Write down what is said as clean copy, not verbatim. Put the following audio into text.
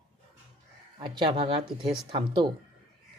आजच्या भागात इथेच थांबतो.